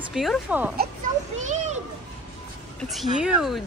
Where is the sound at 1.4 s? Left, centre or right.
Centre.